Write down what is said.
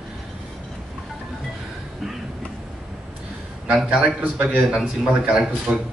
ನನ್ನ ಕ್ಯಾರೆಕ್ಟರ್ಸ್ ಬಗ್ಗೆ, ನನ್ನ ಸಿನಿಮಾದ ಕ್ಯಾರೆಕ್ಟರ್ಸ್ ಬಗ್ಗೆ.